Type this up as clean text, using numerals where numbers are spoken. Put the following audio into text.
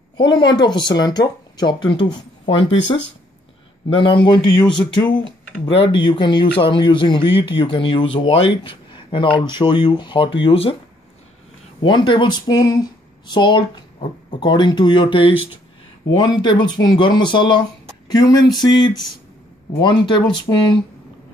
Whole amount of cilantro chopped into fine pieces. Then I'm going to use two bread. You can use, I'm using wheat, you can use white, and I'll show you how to use it. 1 tablespoon salt according to your taste, 1 tablespoon garam masala, cumin seeds 1 tablespoon.